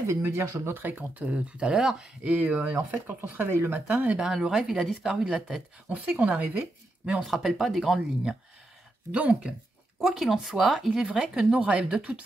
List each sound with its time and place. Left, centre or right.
0.0 s speech: right; by 2.3 s centre
3.1 s speech: right; by 5.6 s centre
5.9 s speech: centre
7.2 s speech: centre